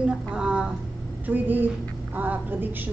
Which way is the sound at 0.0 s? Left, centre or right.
Centre.